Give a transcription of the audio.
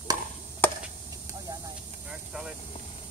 Oh yeah, nice. Nice salad.